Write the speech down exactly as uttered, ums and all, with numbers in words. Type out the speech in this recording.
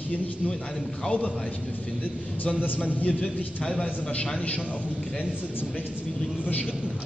Hier nicht nur in einem Graubereich befindet, sondern dass man hier wirklich teilweise wahrscheinlich schon auch die Grenze zum Rechtswidrigen überschritten hat.